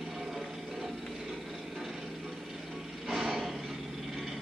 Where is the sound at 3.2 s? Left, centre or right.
Centre.